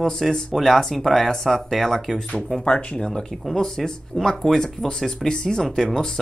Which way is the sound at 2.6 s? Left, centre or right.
Left.